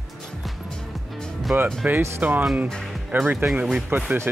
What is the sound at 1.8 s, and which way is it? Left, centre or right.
Speech, right.